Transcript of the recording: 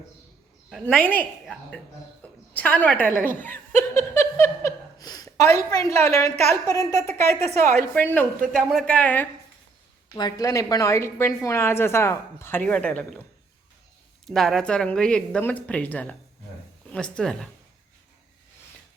नाही नाही, छान वाटायला लागलं ऑइल पेंट लावल्यामुळे. कालपर्यंत तर काय तसं ऑइल पेंट नव्हतं, त्यामुळे काय वाटलं नाही, पण ऑइल पेंटमुळे आज असा भारी वाटायला लागलो. दाराचा रंगही एकदमच फ्रेश झाला, मस्त झाला.